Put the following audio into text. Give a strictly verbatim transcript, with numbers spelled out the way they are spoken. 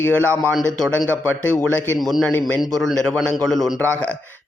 ஏழாம் ஆண்டு தொடங்கப்பட்டு உலகின் முன்னணி மென்பொருள் நிறுவனங்களுள் ஒன்றாக.